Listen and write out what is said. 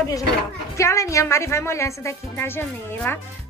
Abrir a janela. Galerinha, a Mari vai molhar essa daqui da janela.